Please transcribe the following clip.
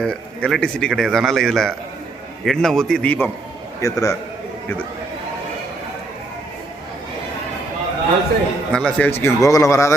Electricity கிடையாது. அதனால் இதில் எண்ணெய் ஊற்றி தீபம் ஏற்றுற இது நல்லா சேவிச்சுக்கோங்க. கோகுலம் வராத.